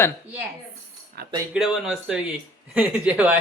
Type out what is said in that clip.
Yes. आता इकडे पण मस्त की जेवाय.